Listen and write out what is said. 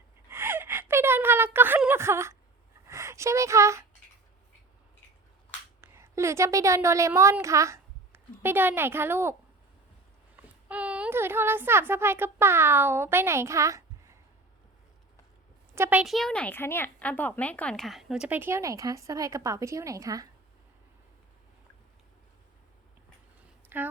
ไปเดินพารากอนนะคะ ใช่ไหมคะ หรือจะไปเดินโดเรมอนคะ ไปเดินไหนคะลูก ถือโทรศัพท์สะพายกระเป๋าไปไหนคะ จะไปเที่ยวไหนคะเนี่ยอ่ะบอกแม่ก่อนค่ะ หนูจะไปเที่ยวไหนคะสะพายกระเป๋าไปเที่ยวไหนคะ